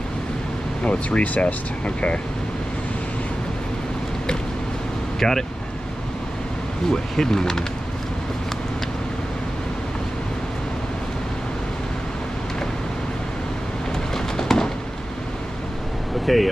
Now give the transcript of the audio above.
Oh, it's recessed. Okay. Got it. Ooh, a hidden one. Okay,